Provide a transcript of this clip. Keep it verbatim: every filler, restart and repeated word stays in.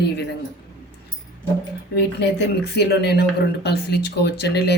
ఈ విధంగా వీటిని అయితే మిక్సీలో నేను ఒక రెండు పల్సులు ఇచ్చుకోవచ్చండి.